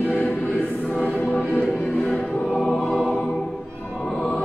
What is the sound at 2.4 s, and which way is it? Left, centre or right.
Choir, centre.